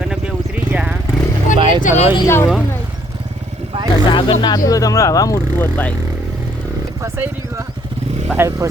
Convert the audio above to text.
અને બે ઉતરી ગયા અને બાઈક હલવાઈ ગયું હો. સાગર ના આપ્યું હોય તો હમણાં હવા મૂડતું હોત બાઈક. ફસાઈ રહ્યું. બાઈક.